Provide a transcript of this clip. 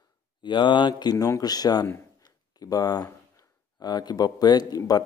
Ïa ki nongkyrshan kiba peit bad.